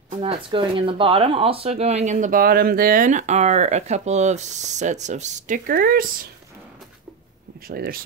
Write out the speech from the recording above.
And that's going in the bottom. Also going in the bottom then are a couple of sets of stickers. Actually, there's some